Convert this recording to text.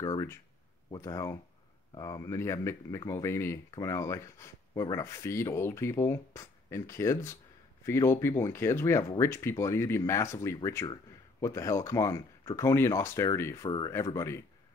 Garbage. What the hell? And then you have Mick Mulvaney coming out like, what, we're going to feed old people and kids? Feed old people and kids? We have rich people that need to be massively richer. What the hell? Come on. Draconian austerity for everybody.